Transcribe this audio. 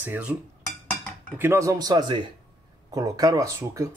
Aceso. O que nós vamos fazer? Colocar o açúcar.